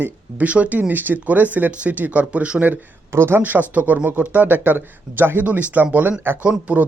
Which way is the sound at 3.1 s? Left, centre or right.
Right.